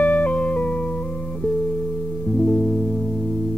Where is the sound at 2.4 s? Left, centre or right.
Centre.